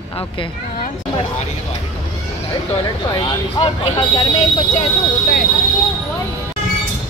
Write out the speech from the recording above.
Okay. और घर में एक बच्चा ऐसा होता है।